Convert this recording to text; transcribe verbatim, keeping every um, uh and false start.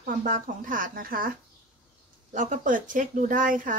ความบางของถาดนะคะ เราก็เปิดเช็คดูได้ค่ะ